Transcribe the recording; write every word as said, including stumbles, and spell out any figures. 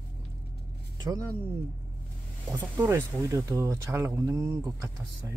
저는 고속도로에서 오히려 더 잘 나오는 것 같았어요.